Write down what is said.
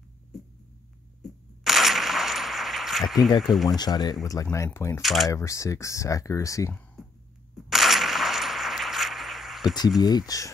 I think I could one-shot it with like 9.5 or 6 accuracy. But TBH,